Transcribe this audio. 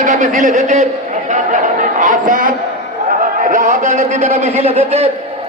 মিছিল এসেছে, আসাদ রাহাতের নেতৃত্বে মিছিল এসেছে।